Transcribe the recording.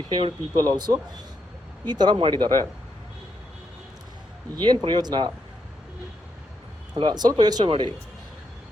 Behaved people also ಈ ಥರ ಮಾಡಿದ್ದಾರೆ. ಏನು ಪ್ರಯೋಜನ ಅಲ್ಲ? ಸ್ವಲ್ಪ ಯೋಚನೆ ಮಾಡಿ.